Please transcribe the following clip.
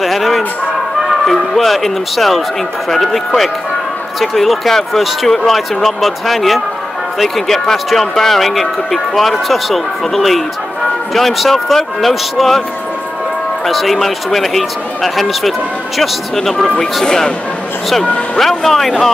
Ahead of him, who were in themselves incredibly quick. Particularly look out for Stuart Wright and Ron Montagna. If they can get past John Bowring, it could be quite a tussle for the lead. John himself, though, no slurk, as he managed to win a heat at Hednesford just a number of weeks ago. So, round 9.